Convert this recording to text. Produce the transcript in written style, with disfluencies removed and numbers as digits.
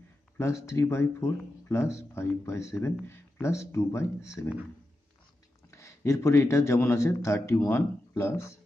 plus 3 by 4 plus 5 by 7 plus 2 by 7। এরপরে এটা যেমন আছে 31 প্লাস।